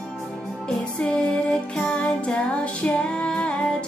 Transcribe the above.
Is it a kind of shadow?